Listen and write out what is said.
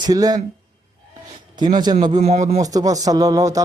ছিলেন। তিনি হচ্ছেন নবী মোহাম্মদ মোস্তফা সাল্লাল্লাহু।